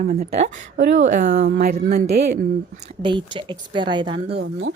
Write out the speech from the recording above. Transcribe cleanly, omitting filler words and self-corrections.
വന്നിട്ട് ഒരു മരുന്നിന്റെ ഡേറ്റ് എക്സ്പയർ ആയതാണെന്ന് തോന്നുന്നു.